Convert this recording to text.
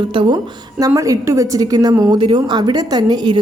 നൃത്തവും നമ്മൾ ഇട്ടുവച്ചിരിക്കുന്ന മോതിരവും അവിടെ തന്നെ.